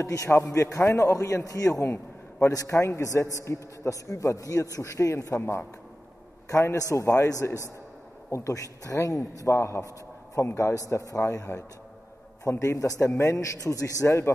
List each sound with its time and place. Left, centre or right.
0.0 s a man's voice: left
4.8 s a man's voice: left